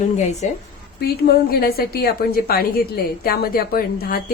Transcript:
घ्यायचंय. पीठ मळून घेण्यासाठी आपण जे पाणी घेतलंय त्यामध्ये आपण 10 ते